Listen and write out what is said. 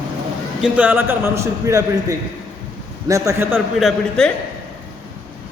কিন্তু এলাকার মানুষের পীড়াপিড়িতে, নেতা খেতার পীড়াপিড়িতে।